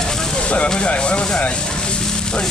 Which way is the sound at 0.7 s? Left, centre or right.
Left.